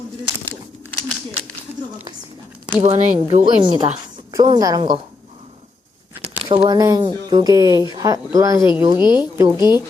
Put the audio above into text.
이번엔 요거입니다. 조금 다른 거. 저번엔 요게 노란색 여기, 여기.